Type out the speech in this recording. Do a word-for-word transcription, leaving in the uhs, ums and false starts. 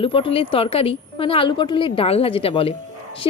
আলু পটলের তরকারি, মানে আলু পটলের ডালনা যেটা বলে। সে।